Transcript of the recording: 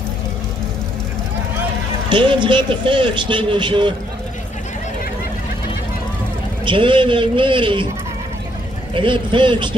Dan's got the fire extinguisher. Jerry, they're ready. I got the fire extinguisher.